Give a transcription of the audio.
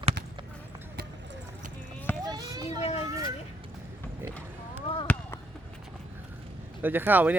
เราจะเข้าไหมเนี่ย